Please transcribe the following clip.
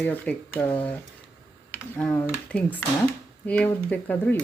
Biotic ಥಿಂಗ್ಸ್ನ ಯಾವ್ದು ಬೇಕಾದರೂ.